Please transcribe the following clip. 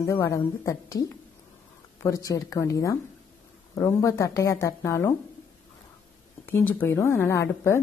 வடை வந்து தட்டி பொரிச்சு எடுக்க வேண்டியதான். ரொம்ப தட்டையாக தட்டினாலும் தீஞ்சு போயிடும். அதனால் அடுப்பை